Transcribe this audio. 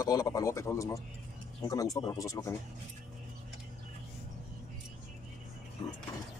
Toda la papalota y todo el demás. Nunca me gustó, pero pues así lo tenía.